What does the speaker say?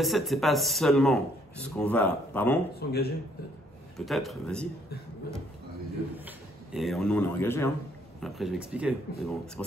Chesed, c'est pas seulement ce qu'on va... Pardon? S'engager, peut-être. Peut-être, vas-y. Et nous, on est engagé, hein. Après, je vais expliquer. Mais bon, c'est pour